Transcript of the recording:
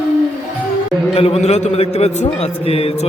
Hello বন্ধুরা, তোমরা দেখতে পাচ্ছ আজকে।